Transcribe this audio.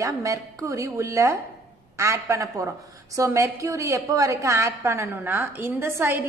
Mercury உள்ள add பண்ண போறோம். ஸோ மெர்க்யூரி எப்போ வரைக்கும் ஆட் பண்ணணும்னா இந்த சைட்ல.